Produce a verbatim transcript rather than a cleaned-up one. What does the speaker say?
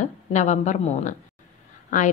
November മൂന്ന്.